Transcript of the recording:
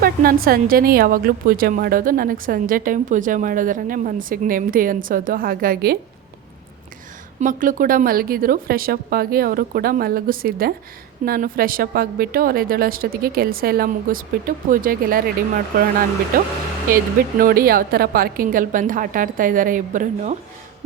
But ನಾನು ಸಂಜೆನೇ ಯಾವಾಗಲೂ ಪೂಜೆ ಮಾಡೋದು. ನನಗೆ ಸಂಜೆ ಟೈಮ್ ಪೂಜೆ ಮಾಡೋದ್ರೇ ಮನಸ್ಸಿಗೆ ನೆಮ್ಮದಿ ಅನಿಸೋದು. ಹಾಗಾಗಿ ಮಕ್ಕಳು ಕೂಡ ಮಲಗಿದ್ರು, ಫ್ರೆಶ್ ಅಪ್ ಆಗಿ ಅವರು ಕೂಡ ಮಲಗಿಸಿದ್ದೆ. ನಾನು ಫ್ರೆಶ್ ಅಪ್ ಆಗಿಬಿಟ್ಟು ಅವ್ರು ಎದ್ದೇಳೋಷ್ಟೊತ್ತಿಗೆ ಕೆಲಸ ಎಲ್ಲ ಮುಗಿಸ್ಬಿಟ್ಟು ಪೂಜೆಗೆಲ್ಲ ರೆಡಿ ಮಾಡ್ಕೊಳ್ಳೋಣ ಅಂದ್ಬಿಟ್ಟು ಎದ್ಬಿಟ್ಟು ನೋಡಿ ಯಾವ ಥರ ಪಾರ್ಕಿಂಗಲ್ಲಿ ಬಂದು ಆಟ ಆಡ್ತಾಯಿದ್ದಾರೆ ಇಬ್ಬರೂ.